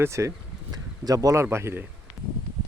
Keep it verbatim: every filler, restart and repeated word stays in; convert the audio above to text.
করেছে যা বলার বাহিরে।